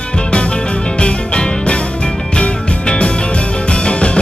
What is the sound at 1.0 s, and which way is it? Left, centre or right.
Music, left.